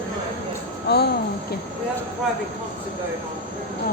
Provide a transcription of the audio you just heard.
Oh, okay. We have a private concert going on.